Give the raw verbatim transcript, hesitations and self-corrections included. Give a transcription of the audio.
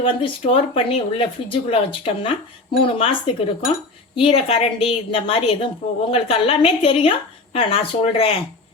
வந்து ஸ்டோர் பண்ணி உள்ளே ஃப்ரிட்ஜுக்குள்ளே வச்சிட்டோம்னா மூணு மாதத்துக்கு இருக்கும். ஈர கரண்டி இந்த மாதிரி எதுவும் உங்களுக்கு எல்லாமே தெரியும், நான் சொல்கிறேன்.